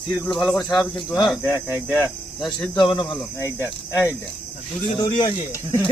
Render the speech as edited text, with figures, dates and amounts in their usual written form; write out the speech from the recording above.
শিরগুলো ভালো করে ছাড়াবি কিন্তু, হ্যাঁ। দেখ, এই দেখ। না, সিদ্ধ হবে না ভালো। এই দেখ, এই দেখ। দুদিকে দড়ি আছে।